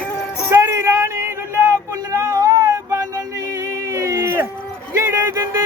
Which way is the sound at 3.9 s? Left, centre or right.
Right.